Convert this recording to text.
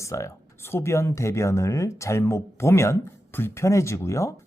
소변, 대변을 잘못 보면 불편해지고요.